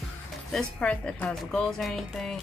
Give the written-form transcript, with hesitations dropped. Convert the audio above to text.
This part that has the goals or anything.